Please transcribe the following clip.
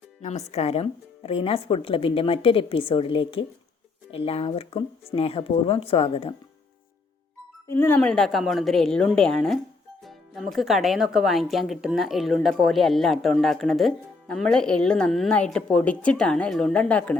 നമസ്കാരം. റീനാസ് ഫുഡ് ക്ലബിന്റെ മറ്റൊരു എപ്പിസോഡിലേക്ക് എല്ലാവർക്കും സ്നേഹപൂർവ്വം സ്വാഗതം. ഇന്ന് നമ്മൾ ഉണ്ടാക്കാൻ പോണതൊരു എള്ളുണ്ടയാണ്. നമുക്ക് കടയിൽ നിന്നൊക്കെ വാങ്ങിക്കാൻ കിട്ടുന്ന എള്ളുണ്ട പോലെയല്ല കേട്ടോ ഉണ്ടാക്കുന്നത്. നമ്മൾ എള്ള് നന്നായിട്ട് പൊടിച്ചിട്ടാണ് എള്ളുണ്ട ഉണ്ടാക്കുന്നത്.